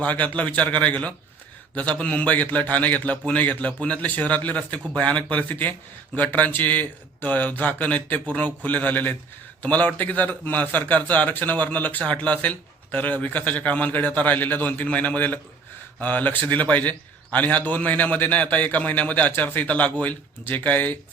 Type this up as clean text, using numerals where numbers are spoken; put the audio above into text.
भागातला विचार करायला गेलो, जसं आपण मुंबई घेतलं, ठाणे घेतलं, पुणे घेतलं, पुण्यातले शहरातले रस्ते खूप भयानक परिस्थिती आहे. गटरांची झाकण आहेत ते पूर्ण खुले झालेले आहेत. तर मला वाटतं की जर सरकारचं आरक्षणावरनं लक्ष हटलं असेल तर विकासाच्या कामांकडे आता राहिलेल्या 2-3 महिन्यामध्ये लक्ष दिलं पाहिजे. आणि ह्या 2 महिन्यामध्ये नाही, आता एका महिन्यामध्ये आचारसंहिता लागू होईल. जे काय.